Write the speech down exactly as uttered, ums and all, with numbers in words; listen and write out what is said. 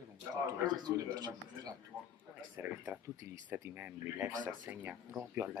Con questa autorizzazione verso il glifosato. Può essere che tra tutti gli Stati membri l'EFSA assegna proprio alla.